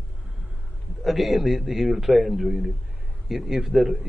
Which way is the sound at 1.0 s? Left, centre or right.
Centre.